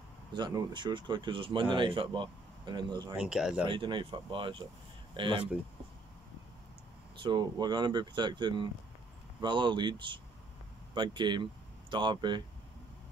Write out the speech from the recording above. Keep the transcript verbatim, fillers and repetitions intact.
Is that not what the show's called? Because there's Monday Night Aye. Football and then there's I think it is, aye. Friday Night Football. Is it? Um, Must be. So we're going to be predicting Villa Leeds, big game, Derby.